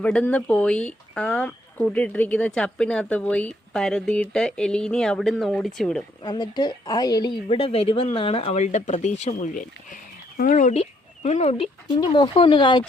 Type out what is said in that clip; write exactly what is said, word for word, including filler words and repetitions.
അവിടുന്ന് പോയി ആ കൂട്ടിയിട്ടിരിക്കുന്ന ചപ്പിനകത്ത് പോയി പരതിയിട്ട് എലീനെ അവിടുന്ന് ഓടിച്ചു വിടും. എന്നിട്ട് ആ എലി ഇവിടെ വരുമെന്നാണ് അവളുടെ പ്രതീക്ഷ മുഴുവൻ. അങ്ങോടി അങ്ങോടി നിന്റെ മുഖം ഒന്ന്.